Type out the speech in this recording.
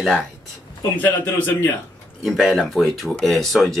Light. Umhla ka-3 usemnyango. Impela mfowethu, so nje.